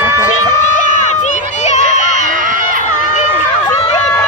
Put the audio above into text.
진기야! 진기야!